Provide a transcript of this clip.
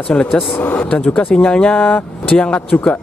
Stasiun Leces, dan juga sinyalnya diangkat juga.